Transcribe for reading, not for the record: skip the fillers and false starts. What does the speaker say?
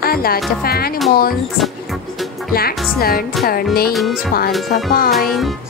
A lot of animals. Let's learn their names one by one.